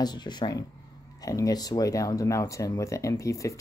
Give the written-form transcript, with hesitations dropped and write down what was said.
Passenger train, heading its way down the mountain with an MP15.